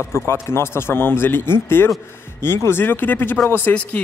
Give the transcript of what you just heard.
4x4 que nós transformamos ele inteiro. E inclusive eu queria pedir para vocês que